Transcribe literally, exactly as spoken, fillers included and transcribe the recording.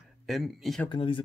Ähm, ich habe genau diese